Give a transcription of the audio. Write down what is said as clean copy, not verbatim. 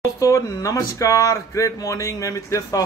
दोस्तों नमस्कार, great morning. मैं मिथिलेश साहू।